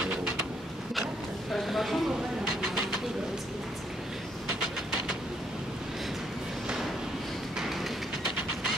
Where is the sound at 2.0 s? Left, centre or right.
Right.